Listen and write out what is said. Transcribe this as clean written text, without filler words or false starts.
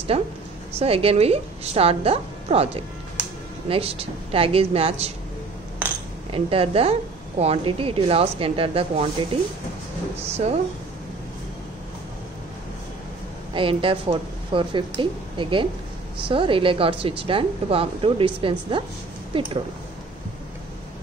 So again we start the project. Next tag is matched. Enter the quantity. It will ask enter the quantity. So I enter 450 again. So relay got switched on to dispense the petrol.